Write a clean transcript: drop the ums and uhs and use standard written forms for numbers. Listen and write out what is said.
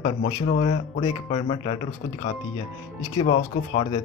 Promotion हो रहा है और एक अपॉइंटमेंट लेटर उसको दिखाती है। इसके बाद उसको फाड़ देती।